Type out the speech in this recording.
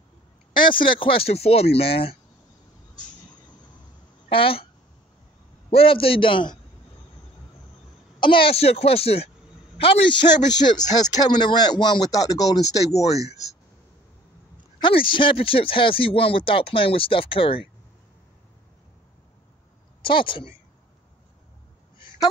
Answer that question for me, man. Huh? What have they done? I'm going to ask you a question. How many championships has Kevin Durant won without the Golden State Warriors? How many championships has he won without playing with Steph Curry? Talk to me. How